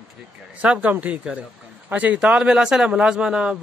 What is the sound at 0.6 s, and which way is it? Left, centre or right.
A man's voice, centre.